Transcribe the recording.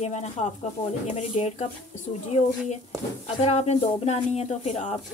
ये मैंने half cup और ये मेरी 1.5 कप सूजी हो गई है। अगर आपने 2 बनानी है तो फिर आप।